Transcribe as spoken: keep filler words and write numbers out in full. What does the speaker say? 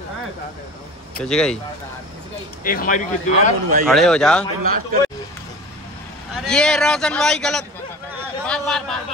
खिंच गई। एक हमारी भी खींच दो यार। खड़े हो जाओ। ये रोशन भाई गलत।